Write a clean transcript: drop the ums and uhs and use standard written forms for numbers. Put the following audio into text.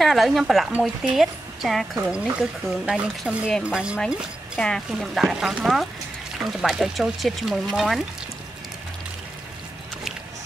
ចាឥឡូវខ្ញុំប្រឡាក់មួយទៀតចាគ្រឿងនេះគឺគ្រឿងដែលនាងខ្ញុំលាយអំបញ្ញមិញចាគឺខ្ញុំដាក់ឲ្យអស់មកខ្ញុំច្បាច់ឲ្យចូលជាតិជាមួយមាន់។